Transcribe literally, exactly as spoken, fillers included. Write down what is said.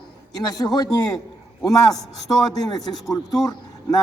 І на сьогодні у нас сто одинадцять скульптур на